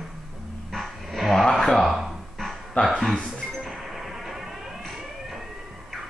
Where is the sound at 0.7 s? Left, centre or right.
Centre.